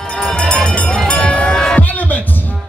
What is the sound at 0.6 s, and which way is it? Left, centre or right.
Music, left.